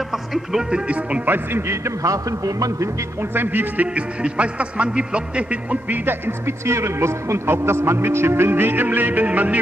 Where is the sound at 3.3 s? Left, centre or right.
Right.